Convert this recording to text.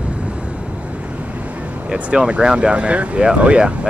Yeah, it's still on the ground down there. Yeah, oh yeah.